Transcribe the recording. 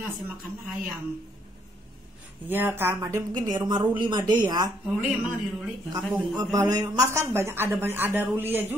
Ngasih makan ayam. Iya kan, Made mungkin di rumah Ruli Made ya. Ruli emang di Ruli. Kampung Balai Mas kan banyak ada Ruli ya juga.